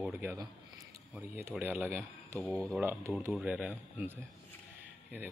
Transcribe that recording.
उड़ गया था और ये थोड़े अलग हैं, तो वो थोड़ा दूर दूर रह रहे हैं उनसे। ये देखो।